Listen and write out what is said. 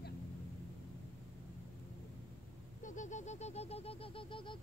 Go, go, go, go, go, go, go, go, go, go, go, go.